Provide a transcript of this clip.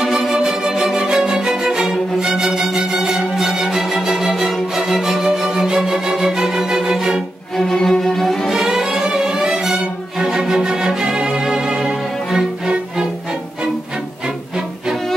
(no speech)